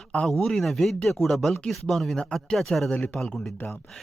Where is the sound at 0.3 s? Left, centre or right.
Centre.